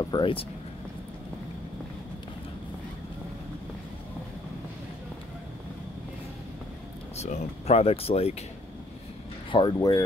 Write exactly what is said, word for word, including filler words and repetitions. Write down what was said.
Uprights. So products like hardware.